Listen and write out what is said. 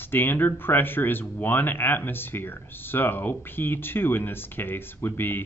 Standard pressure is 1 atmosphere, so P2 in this case would be